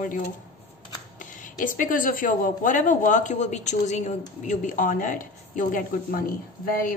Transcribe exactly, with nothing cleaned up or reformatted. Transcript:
You. It's because of your work. Whatever work you will be choosing, you'll, you'll be honored. You'll get good money. Very,